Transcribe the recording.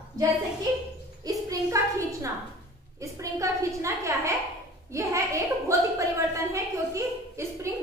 जैसे कि स्प्रिंग का खींचना, स्प्रिंग का खींचना क्या है? यह है एक भौतिक परिवर्तन है, क्योंकि स्प्रिंग।